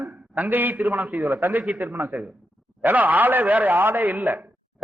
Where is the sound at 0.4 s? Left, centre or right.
Right.